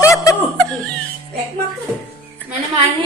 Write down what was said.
একমাত্র মানে।